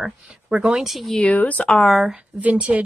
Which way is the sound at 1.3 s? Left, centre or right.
Left.